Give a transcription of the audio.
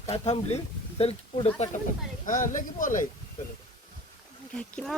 का थांबली? चल की पुढे पटापट. हा, लगे बोलायचं, चल. घ्या की.